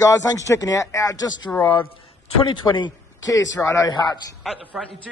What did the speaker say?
Guys, thanks for checking out our just arrived 2020 Kia Cerato hatch. At the front, you do